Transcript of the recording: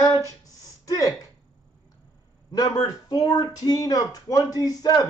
Match stick, numbered 14 of 27.